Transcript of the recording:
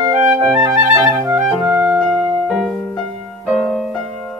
(no speech)